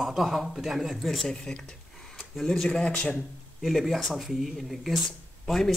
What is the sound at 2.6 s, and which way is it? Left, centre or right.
Speech, centre.